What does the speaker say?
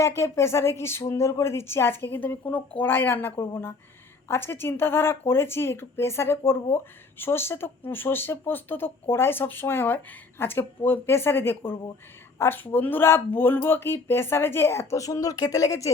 একে প্রেসারে কি সুন্দর করে দিচ্ছি। আজকে কিন্তু আমি কোনো কড়াই রান্না করব না, আজকে চিন্তাধারা করেছি একটু প্রেসারে করব। সর্ষে পোস্ত তো কড়াই সবসময় হয়, আজকে প্রেসারে দিয়ে করব। আর বন্ধুরা বলবো কি, প্রেসারে যে এত সুন্দর খেতে লেগেছে।